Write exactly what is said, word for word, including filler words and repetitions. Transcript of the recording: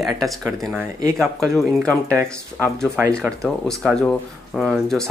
Attach कर देना है। एक आपका जो इनकम टैक्स आप जो फाइल करते हो उसका जो जो।